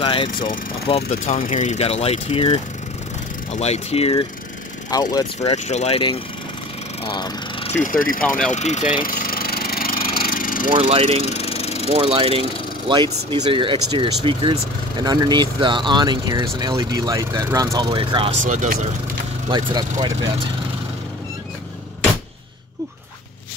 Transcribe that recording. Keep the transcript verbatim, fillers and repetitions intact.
Side, so above the tongue here, you've got a light here, a light here, outlets for extra lighting, um, two thirty pound L P tanks, more lighting, more lighting, lights. These are your exterior speakers, and underneath the awning here is an L E D light that runs all the way across, so it does a, lights it up quite a bit. Whew.